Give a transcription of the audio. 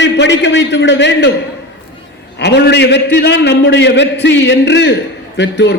படிக்க வைத்து விட வேண்டும், அவனுடைய வெற்றி தான் நம்முடைய வெற்றி என்று பெற்றோர்.